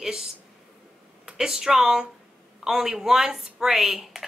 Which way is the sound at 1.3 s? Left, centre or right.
Centre.